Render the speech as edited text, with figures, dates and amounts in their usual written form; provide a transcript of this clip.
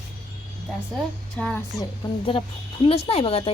तर असं छान असं, पण जरा फुलंच नाही बघा आता.